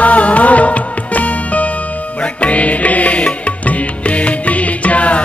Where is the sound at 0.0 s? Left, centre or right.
Left.